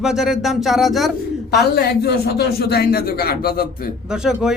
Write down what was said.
বাজারের দাম 4000। পারলে এক জোড়া 1700 দেয় না তোকে হাট বাজারতে। দর্শক, ওই।